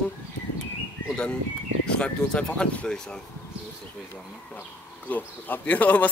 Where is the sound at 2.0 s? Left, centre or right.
Centre.